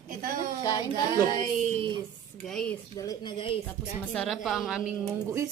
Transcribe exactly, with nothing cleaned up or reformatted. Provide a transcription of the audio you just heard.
Ito, Kain tayo, guys. Guys, dali na guys. Kain Tapos masarap pa ang aming munggo. Eh,